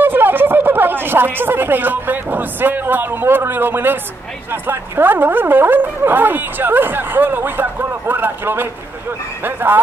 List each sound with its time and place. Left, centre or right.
0.0 s speech: right